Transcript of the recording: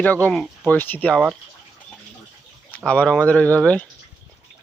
রকম পরিস্থিতি আবার আমাদের ওইভাবে।